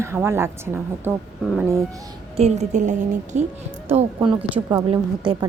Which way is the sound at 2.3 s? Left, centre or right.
Right.